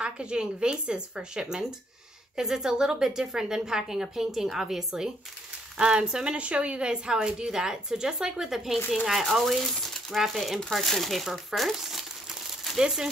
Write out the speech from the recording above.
Packaging vases for shipment, because it's a little bit different than packing a painting, obviously. So I'm going to show you guys how I do that. So just like with the painting, I always wrap it in parchment paper first. This